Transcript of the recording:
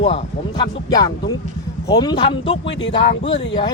ผมทำทุกอย่างผมทำทุกวิถีทางเพื่อที่จะให้